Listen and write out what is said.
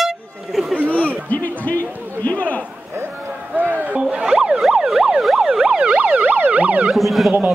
Dimitri Rivola. Au nom du comité de Roma.